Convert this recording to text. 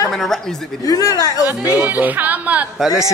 I'm in a rap music video. You look like a No, bro. Hamad. Right, let's